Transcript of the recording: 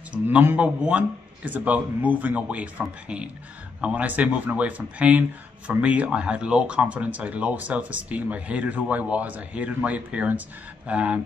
So number one is about moving away from pain. And when I say moving away from pain, for me, I had low confidence, I had low self-esteem, I hated who I was, I hated my appearance.